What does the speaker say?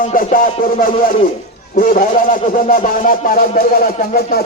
करता पूर्णवाडी श्री भैरवनाथ प्रसन्न बाळनाथ महाराज दर्गाला संघटना.